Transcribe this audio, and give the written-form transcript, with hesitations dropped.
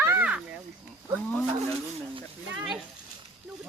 อ๋อ แล้วรุ่นหนึ่ง